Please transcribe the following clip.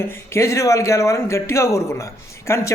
కేజ్రీవాల్ గెలవాలని గట్టిగా కోరుకున్నా. కానీ.